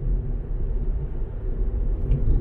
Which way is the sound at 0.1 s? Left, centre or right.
Centre.